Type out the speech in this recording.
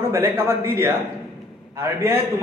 বেলেগ কাৰোবাক দি দিয়া, RBI।